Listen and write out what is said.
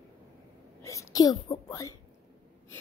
Still football.